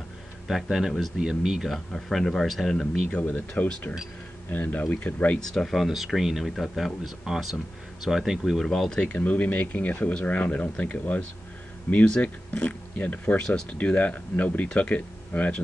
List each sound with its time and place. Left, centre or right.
0.5 s speech: centre
1.9 s speech: centre
2.7 s speech: centre
3.3 s speech: left
5.4 s speech: centre
8.7 s speech: centre
9.0 s speech: left